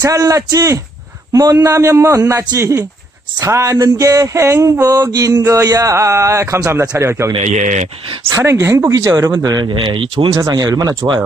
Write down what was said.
잘났지, 못나면 못났지, 사는 게 행복인 거야. 감사합니다. 차렷 경례. 예. 사는 게 행복이죠, 여러분들. 예. 이 좋은 세상에 얼마나 좋아요.